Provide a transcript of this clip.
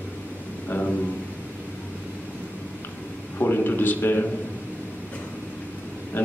Fall into despair.